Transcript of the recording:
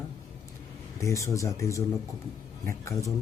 দেশ ও জাতির জন্য খুব ন্যাক্কারজনক।